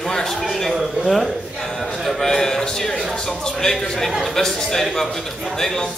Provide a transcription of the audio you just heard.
Noir Schuring. Ja. Daarbij zeer interessante sprekers, een van de beste stedenbouwkundigen van Nederland.